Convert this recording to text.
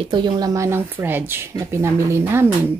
Ito yung laman ng fridge na pinamili namin.